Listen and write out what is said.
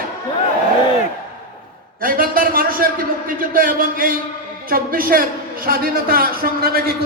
গাইবান্ধার মানুষের কি মুক্তিযুদ্ধ এবং এই 24-এর স্বাধীনতা সংগ্রামে কি?